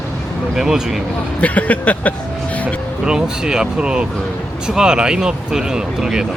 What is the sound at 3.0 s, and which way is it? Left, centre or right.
Speech, centre.